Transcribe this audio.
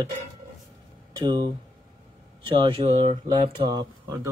To charge your laptop or